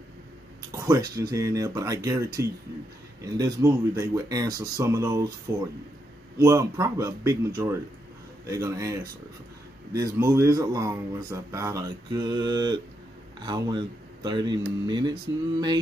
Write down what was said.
Questions here and there, but I guarantee you, in this movie, they will answer some of those for you. Well, probably a big majority they're going to answer. This movie isn't long. It's about a good hour and 30 minutes, maybe.